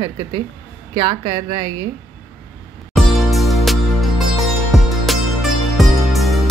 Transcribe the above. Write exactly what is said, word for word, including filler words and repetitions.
हरकतें, क्या कर रहा है ये।